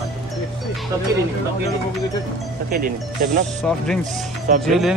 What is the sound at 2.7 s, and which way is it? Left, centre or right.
Speech, right.